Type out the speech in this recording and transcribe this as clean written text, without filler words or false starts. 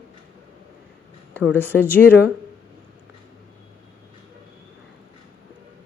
थोडंसं जिरं.